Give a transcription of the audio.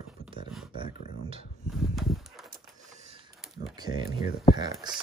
Put that in the background. Okay, and here are the packs.